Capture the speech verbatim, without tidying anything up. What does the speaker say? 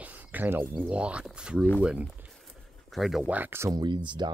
Kind of walked through and tried to whack some weeds down.